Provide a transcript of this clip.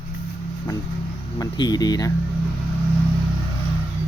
มันถี่ดีนะ